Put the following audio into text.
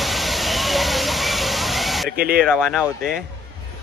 घर के लिए रवाना होते हैं।